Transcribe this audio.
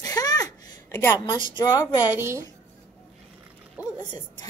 I got my straw ready. Oh, this is